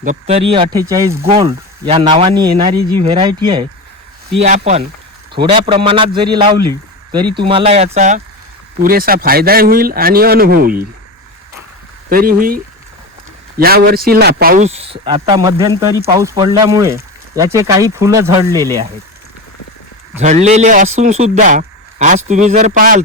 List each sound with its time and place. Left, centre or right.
0.0 s a man's voice: centre
12.0 s a man's voice: right
13.6 s a man's voice: right; by 18.7 s centre
20.1 s a man's voice: centre